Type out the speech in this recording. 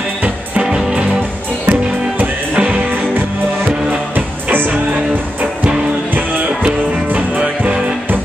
When you go outside on your own, forget.